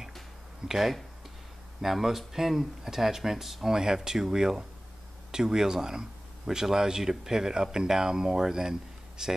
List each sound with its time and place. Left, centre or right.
0.7 s speech: centre